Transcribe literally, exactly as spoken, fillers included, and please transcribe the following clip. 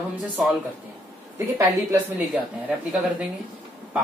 हम इसे सॉल्व करते हैं। देखिए पहली प्लस में लेके आते हैं, रेप्लिका कर देंगे।